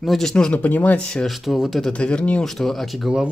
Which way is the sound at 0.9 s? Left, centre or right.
Centre.